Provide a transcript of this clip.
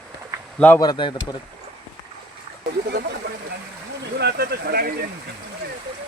लाव बरं आता एकदा परत.